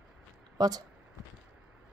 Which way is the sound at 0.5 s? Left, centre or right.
Right.